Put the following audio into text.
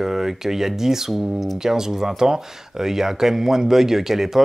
qu'il y a 10 ou 15 ou 20 ans. Il y a quand même moins de bugs qu'à l'époque.